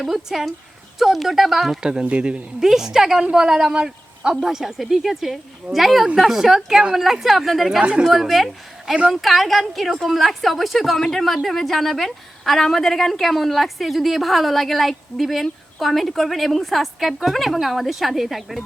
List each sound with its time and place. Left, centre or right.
0.0 s a woman's voice: centre
1.8 s speech: right
2.6 s a woman's voice: centre
3.8 s a sound: centre
4.4 s a woman's voice: centre
7.8 s speech: right
8.9 s a woman's voice: centre